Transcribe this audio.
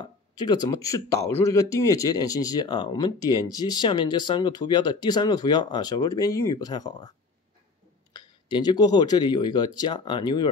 这个怎么去导入这个订阅节点信息啊？我们点击下面这三个图标的第三个图标啊，小罗这边英语不太好啊。点击过后，这里有一个加啊，New。